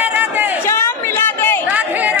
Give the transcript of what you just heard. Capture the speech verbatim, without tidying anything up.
राधे, श्याम मिला दे। राधे।